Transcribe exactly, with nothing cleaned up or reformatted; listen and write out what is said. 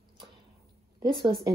This was in